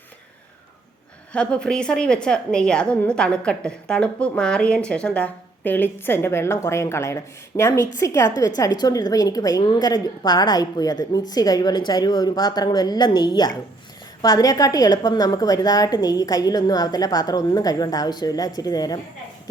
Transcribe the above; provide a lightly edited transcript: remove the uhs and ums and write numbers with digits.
അപ്പോൾ ഫ്രീസറിൽ വെച്ച നെയ്യ് അതൊന്ന് തണുക്കട്ട്. തണുപ്പ് മാറിയതിന് ശേഷം എന്താ തെളിച്ചതിന്റെ വെള്ളം കുറേ കളയണം. ഞാൻ മിക്സിക്കകത്ത് വെച്ച് അടിച്ചുകൊണ്ടിരുന്നപ്പോൾ എനിക്ക് ഭയങ്കര പാടായിപ്പോയി. അത് മിക്സി കഴിവലും ചരുവലും പാത്രങ്ങളും എല്ലാം നെയ്യാകും. അപ്പോൾ അതിനെക്കാട്ടി എളുപ്പം നമുക്ക് വലുതായിട്ട് നെയ്യ് കയ്യിലൊന്നും ആവത്തില്ല, പാത്രം ഒന്നും കഴുകേണ്ട ആവശ്യമില്ല. ഇച്ചിരി നേരം.